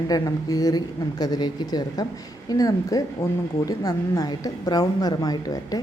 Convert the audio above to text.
രണ്ടെണ്ണം കീറി നമുക്കതിലേക്ക് ചേർക്കാം. ഇനി നമുക്ക് ഒന്നും കൂടി നന്നായിട്ട് ബ്രൗൺ നിറമായിട്ട് വരട്ടെ.